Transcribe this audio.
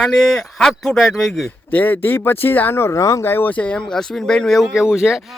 આની 7 ફૂટ હાઈટ વહી ગઈ. તે પછી જ આનો રંગ આવ્યો છે એમ અશ્વિનભાઈનું એવું કેવું છે.